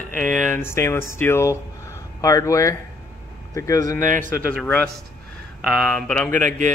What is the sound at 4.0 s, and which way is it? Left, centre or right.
Speech, right.